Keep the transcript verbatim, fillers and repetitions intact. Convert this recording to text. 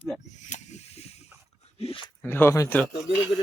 જો મિત્રો.